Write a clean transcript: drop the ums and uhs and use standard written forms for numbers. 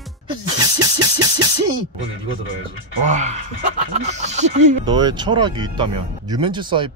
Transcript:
이번엔 이거 들어야지. 와. 너의 철학이 있다면 뉴맨즈.